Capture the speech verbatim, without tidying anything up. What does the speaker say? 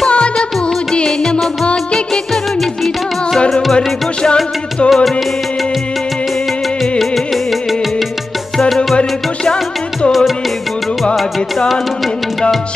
ಪಾದ ಪೂಜೆ ನಮ್ಮ ಭಾಗ್ಯಕ್ಕೆ ಕರುಣಿಸಿದ. ಸರ್ವರಿಗೂ ಶಾಂತಿ ತೋರಿ, ಸರ್ವರಿಗೂ ಶಾಂತಿ ತೋರಿ ಗುರುವಾಗಿ ತಾನು ನಿಂದ.